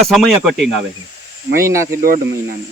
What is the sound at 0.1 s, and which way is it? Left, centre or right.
Speech, centre.